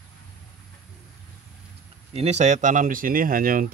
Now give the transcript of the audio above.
Ini saya tanam di sini hanya untuk